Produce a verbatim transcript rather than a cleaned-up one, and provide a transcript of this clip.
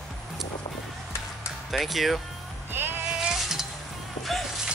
Thank you. Yeah.